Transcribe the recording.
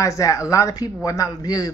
That a lot of people are not really